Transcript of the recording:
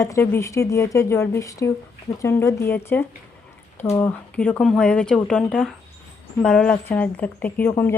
রাত্রে বৃষ্টি দিয়েছে, ঝড় বৃষ্টি প্রচণ্ড দিয়েছে। তো কীরকম হয়ে গেছে উঠোনটা, ভালো লাগছে না দেখতে, কীরকম।